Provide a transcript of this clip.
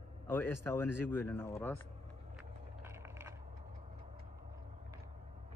ئەوە ئێستا ئەوە نزیک بووە لە ناوەڕاست.